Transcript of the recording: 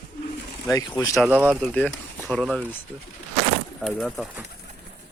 Belki kuşlarda vardır diye koronavirüsü. Eldiven taktım.